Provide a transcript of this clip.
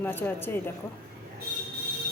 মাছও আছে, এই দেখো।